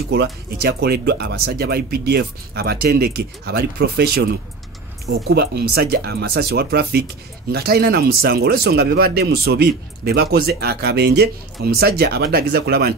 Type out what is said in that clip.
Ekikolwa ekyakoleddwa abasajja ba UPDF abatendeke abali professional okuba omusajja amasasi owa traffic nga talina na musango, olw'ensonga be babadde musobi be bakoze akabenje. Omusajja abadde ageza kulaba nti.